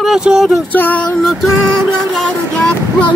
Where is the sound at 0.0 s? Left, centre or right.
Centre.